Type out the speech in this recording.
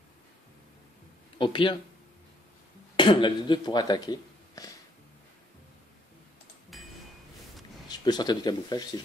Au pire, la 2-2 pour attaquer. Je peux sortir du camouflage si je